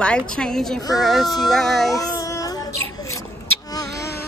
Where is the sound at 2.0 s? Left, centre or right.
Centre.